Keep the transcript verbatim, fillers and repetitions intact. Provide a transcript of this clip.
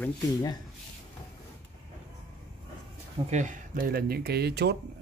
Bánh tì nhé. Ok, đây là những cái chốt.